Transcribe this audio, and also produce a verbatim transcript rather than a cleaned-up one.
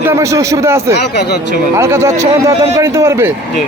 দামের সুযোগ সুবিধা আছে, হালকা যাচ্ছে মানে। হালকা যৎসামান্য দরদাম করে নিতে পারবে। জি।